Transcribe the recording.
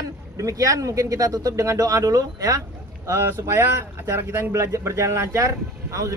Demikian mungkin kita tutup dengan doa dulu ya, supaya acara kita ini berjalan lancar.